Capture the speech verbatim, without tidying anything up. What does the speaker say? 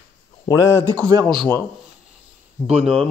On l'a découvert en juin. Bonhomme.